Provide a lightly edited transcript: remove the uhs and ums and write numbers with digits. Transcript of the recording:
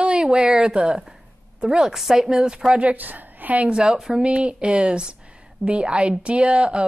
Really where the real excitement of this project hangs out for me is the idea